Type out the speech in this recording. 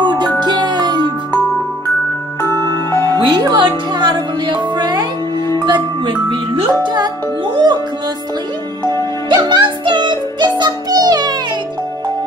The cave. We were terribly afraid, but when we looked at more closely, the monsters disappeared.